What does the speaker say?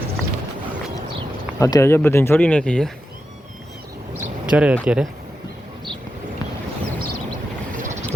અત્યારે બધાને છોડી નાખી છે, ચરે અત્યારે.